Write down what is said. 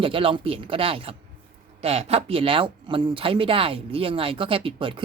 อยากจะลองเปลี่ยนก็ได้ครับ แต่ถ้าเปลี่ยนแล้วมันใช้ไม่ได้หรือยังไงก็แค่ปิดเปิดเค